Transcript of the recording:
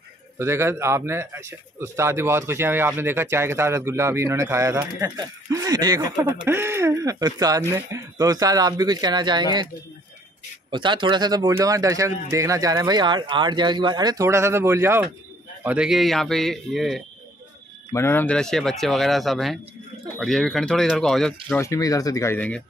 तो देखा आपने, उस्ताद भी बहुत खुशी है। आपने देखा चाय के साथ रसगुल्ला अभी इन्होंने खाया था एक उस्ताद ने। तो उस्ताद आप भी कुछ कहना चाहेंगे? उस्ताद थोड़ा सा तो बोल दो, हमारे दर्शक देखना चाह रहे हैं भाई, आठ जगह की बात, अरे थोड़ा सा तो बोल जाओ। और देखिए यहाँ पे ये मनोरम दृश्य, बच्चे वगैरह सब हैं। और ये भी खड़े, थोड़ा इधर को आओ जाओ, रोशनी में इधर से दिखाई देंगे।